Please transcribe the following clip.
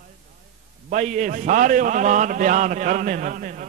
بھئی ایہہ سارے عنوان بیان کرنے نیں۔